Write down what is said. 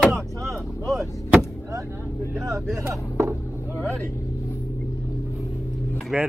Huh? Nice. Huh? Good job, yeah. Alrighty. Better.